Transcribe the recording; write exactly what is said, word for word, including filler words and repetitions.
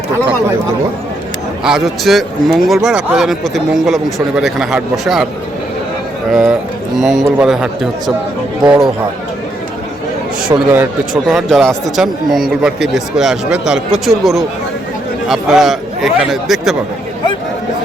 তথ্য আপনাদের দেবো। আজ হচ্ছে মঙ্গলবার। আপনারা জানেন, প্রতি মঙ্গল এবং শনিবার এখানে হাট বসে। আর আহ, মঙ্গলবারের হাটটি হচ্ছে বড় হাট, শনিবার হাটটি ছোট হাট। যারা আসতে চান, মঙ্গলবারকে বেস করে আসবেন, তাহলে প্রচুর গরু আপনারা এখানে দেখতে পাবেন।